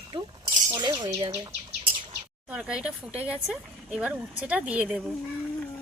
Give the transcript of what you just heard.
একটু হলে হয়ে যাবে। তরকারিটা ফুটে গেছে, এবার উচ্ছেটা দিয়ে দেব।